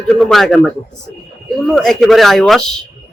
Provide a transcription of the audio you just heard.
জন্য মায়া কান্না করতেছে। এগুলো একেবারে আইওয়াশ।